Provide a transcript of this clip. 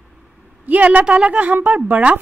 ये अल्लाह ताला का हम पर बड़ा।